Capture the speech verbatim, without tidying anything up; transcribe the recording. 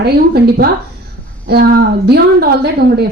அடையும் கண்டிப்பா. Beyond all that உங்களுடைய.